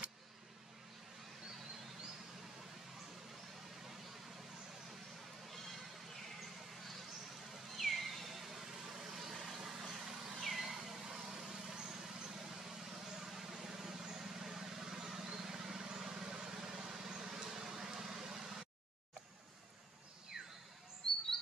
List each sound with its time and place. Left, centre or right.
7.5 s vehicle: centre
20.4 s a sound: right
21.0 s bird: centre